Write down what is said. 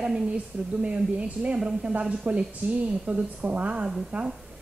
Era ministro do Meio Ambiente, lembram que andava de coletinho, todo descolado e tal?